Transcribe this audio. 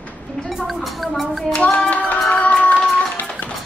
김준성 앞으로 나오세요. 와.